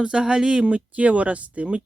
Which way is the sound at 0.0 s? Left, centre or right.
Right.